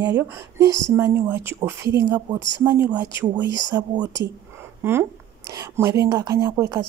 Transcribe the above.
Lyo naye simanyi lwaki ofeelinga bwoti, simanyi lwaki weeyisa bwoti, Mwebe nga akanyakwekaza.